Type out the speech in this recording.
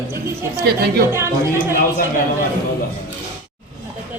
Okay, thank you. नाव सांगायला. आता.